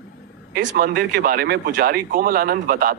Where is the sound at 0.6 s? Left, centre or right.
Right.